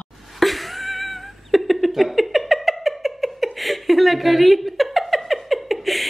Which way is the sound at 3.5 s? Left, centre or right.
Centre.